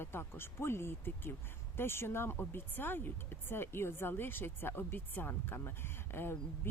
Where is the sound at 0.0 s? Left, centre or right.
Left.